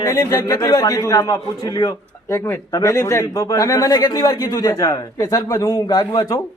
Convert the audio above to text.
બેલીમ સાહેબ, કેટલી વાર કીધું છે? નગરપાલિકામાં પૂછી લ્યો. એક મિનિટ. બેલીમ તમે ખોટી બબાલ સાહેબ, તમે મને કેટલી વાર કીધું છે મજા આવે. કે સરપંચ, હું ગાગવા છું.